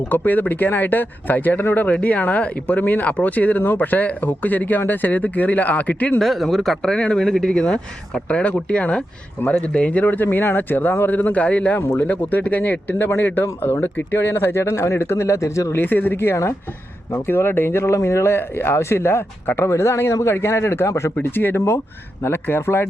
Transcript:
Hookup ചെയ്ത് പിടിക്കാനായിട്ട് സൈച്ചേട്ടൻ ഇവിടെ റെഡിയാണ്. ഇപ്പോൾ ഒരു മീൻ അപ്രോച്ച് ചെയ്തിരുന്നു, പക്ഷേ ഹുക്ക് ശരിക്കും അവന്റെ ശരീരത്തിൽ കയറിയില്ല. കിട്ടിയിട്ടുണ്ട്. നമുക്കൊരു കട്ടറേനെയാണ് വീണ് കിട്ടിയിരിക്കുന്നത്. കട്ടറയുടെ കുട്ടിയാണ്. ഇവന്മാരെ ഡേഞ്ചർ പിടിച്ച മീനാണ്. ചെറുതാന്ന് പറഞ്ഞിട്ടൊന്നും കാര്യമില്ല. മുള്ളിന്റെ കുത്ത് കിട്ടി കഴിഞ്ഞാൽ 8ന്റെ പണി കിട്ടും. അതുകൊണ്ട് കിട്ടിയ വഴി തന്നെ സൈച്ചേട്ടൻ അവൻ എടുക്കുന്നില്ല, തിരിച്ച് റിലീസ് ചെയ്തിരിക്കുകയാണ്. നമുക്കിതുപോലെ ഡേഞ്ചറുള്ള മീനുകളെ ആവശ്യമില്ല. കട്ടറ വലുതാണെങ്കിൽ നമുക്ക് കഴിക്കാനായിട്ട് എടുക്കാം. പക്ഷേ പിടിച്ച് കയറ്റുമ്പോൾ നല്ല കെയർഫുള്ളായിട്ട്.